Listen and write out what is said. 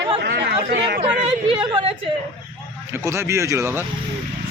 প্রেম করে বিয়ে করেছে। কোথায় বিয়ে হয়েছিল দাদা?